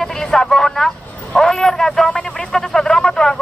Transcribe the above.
Τη Λισαβόνα, όλοι οι εργαζόμενοι βρίσκονται στον δρόμο του αγώνα.